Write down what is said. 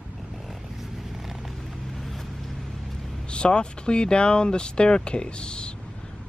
Softly down the staircase.